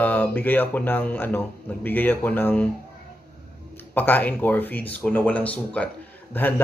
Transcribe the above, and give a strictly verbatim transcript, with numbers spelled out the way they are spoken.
Uh, bigay ako ng ano, nagbigay ako ng pakain ko or feeds ko na walang sukat. Dahan.